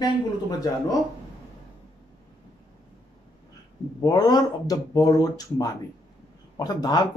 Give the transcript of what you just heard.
ব্যাংকগুলো তোমরা জানো, Borrower of the borrowed money, অর্থাৎ ধার।